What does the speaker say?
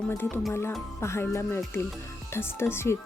मध्ये तुम्हाला पाहायला मिळतील. ठसठशीत.